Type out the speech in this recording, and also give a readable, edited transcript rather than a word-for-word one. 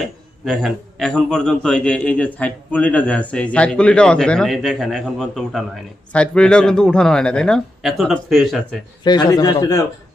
দেখেন এখন পর্যন্ত এই যে সাইড পলিটা যে আছে, এই যে সাইড পলিটাও আছে, তাই না? এই দেখেন এখন পর্যন্ত উঠানো হয়নি। সাইড পলিটাও কিন্তু উঠানো হয় না, তাই না? এতটা ফ্রেশ আছে। খালি জাস্ট এটা।